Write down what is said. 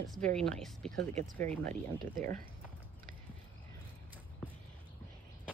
It's very nice because it gets very muddy under there.